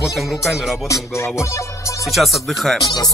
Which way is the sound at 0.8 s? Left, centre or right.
Left.